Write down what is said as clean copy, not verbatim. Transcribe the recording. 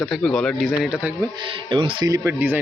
থাকবে, গলার ডিজাইন এটা থাকবে এবং স্লিপের ডিজাইন।